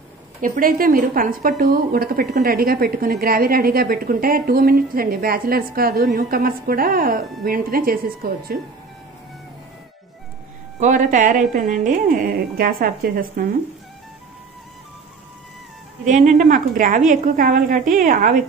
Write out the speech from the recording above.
ఎప్పుడైతే మీరు పనసపట్టు ఉడకపెట్టుకుని రెడీగా పెట్టుకుని గ్రేవీ రెడీగా పెట్టుకుంటే 2 minutes అండి, బ్యాచిలర్స్ కాదు న్యూ కమర్స్ కూడా వెంటనే చేసేసుకోవచ్చు. కూర తయారైపోయిందండి, గ్యాస్ ఆఫ్ చేసేస్తున్నాను. ఇదేంటంటే మాకు గ్రేవీ ఎక్కువ కావాలి కాబట్టి ఆవు.